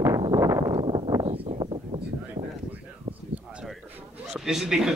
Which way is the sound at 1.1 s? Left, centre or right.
Right.